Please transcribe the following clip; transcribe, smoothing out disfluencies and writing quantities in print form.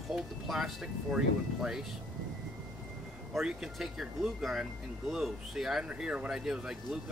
Hold the plastic for you in place. Or you can take your glue gun and glue. See, under here, what I did was I glue.